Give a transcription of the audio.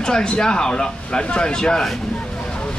钻虾好了，蓝钻虾来。